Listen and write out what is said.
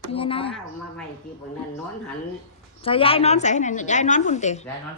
นี่นะ เอามาไว้ที่บนนั้นนอนหัน ใส่ยายนอนใส่ให้หน่อยยายนอนพุ่นเตะ ยายนอน